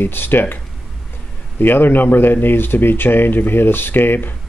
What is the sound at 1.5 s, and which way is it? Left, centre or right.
Speech, left.